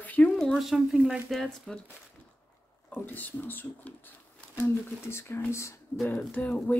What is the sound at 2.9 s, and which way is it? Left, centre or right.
Speech, left.